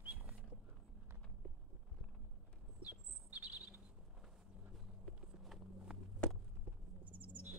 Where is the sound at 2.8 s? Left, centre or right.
Right.